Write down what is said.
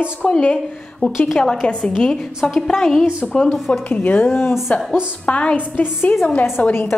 Escolher o que que ela quer seguir, só que para isso, quando for criança, os pais precisam dessa orientação.